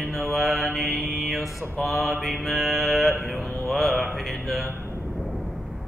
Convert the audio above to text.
صنوان يسقى بماء واحد.